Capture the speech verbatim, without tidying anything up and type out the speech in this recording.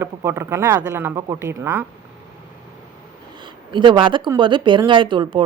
பருப்பு போட்டிருக்கோம்ல, அதில் நம்ம கொட்டிடலாம். இதை வதக்கும்போது பெருங்காயத்தூள் போ.